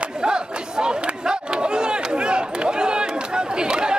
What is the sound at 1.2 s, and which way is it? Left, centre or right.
Crowd, right.